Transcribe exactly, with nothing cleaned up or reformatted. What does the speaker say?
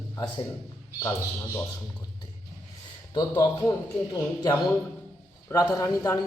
আসেন কালোসোনা দর্শন করতে। তো তখন কিন্তু কেমন রাধারানী দাঁড়িয়ে।